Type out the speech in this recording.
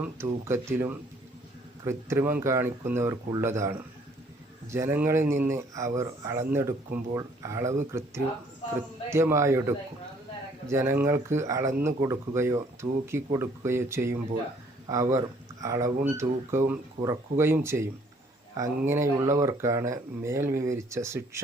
തൂക്കത്തിലും കൃത്രിമം കാണിക്കുന്നവർക്കുള്ളതാണ്. ജനങ്ങളിൽ നിന്ന് അവർ അളന്നെടുക്കുമ്പോൾ അളവ് കൃത്യമായെടുക്കും. ജനങ്ങൾക്ക് അളന്നു കൊടുക്കുകയോ തൂക്കിക്കൊടുക്കുകയോ ചെയ്യുമ്പോൾ അവർ അളവും തൂക്കവും കുറക്കുകയും ചെയ്യും. അങ്ങനെയുള്ളവർക്കാണ് മേൽ വിവരിച്ച ശിക്ഷ.